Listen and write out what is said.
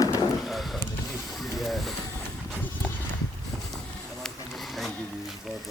Yeah. Thank you.